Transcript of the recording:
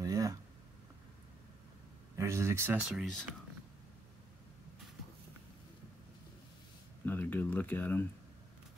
Yeah, there's his accessories. Another good look at him.